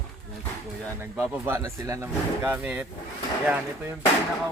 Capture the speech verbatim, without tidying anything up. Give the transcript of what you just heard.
Yan si Kuya, nagbababa na sila ng mga gamit. Yan, ito yung pinaka